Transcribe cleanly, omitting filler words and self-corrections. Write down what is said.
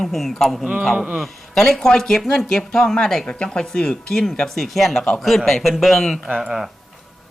หุ่มเข้าหุ่มเข้า ก็เลยคอยเก็บเงินเก็บทองมาได้ก็จั่งค่อยซื้อพิณกับซื้อแคนแล้วก็เอาคืนไปให้เพิ่นเบิ่ง เออเออ